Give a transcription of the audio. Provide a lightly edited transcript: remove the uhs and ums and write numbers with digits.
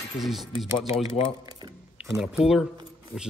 because these buttons always go out. And then a puller, which